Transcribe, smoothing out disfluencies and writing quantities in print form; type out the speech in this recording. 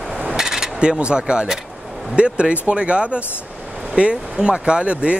Temos a calha de 3 polegadas e uma calha de